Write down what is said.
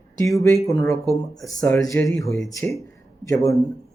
টিউবে কোনো রকম সার্জারি হয়েছে, যেমন।